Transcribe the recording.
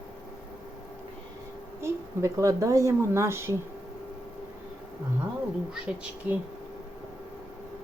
І викладаємо наші галушечки.